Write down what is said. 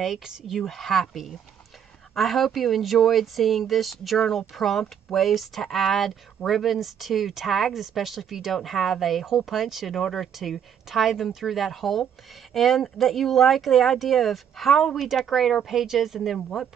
Makes you happy. I hope you enjoyed seeing this journal prompt, ways to add ribbons to tags, especially if you don't have a hole punch in order to tie them through that hole, and that you like the idea of how we decorate our pages and then what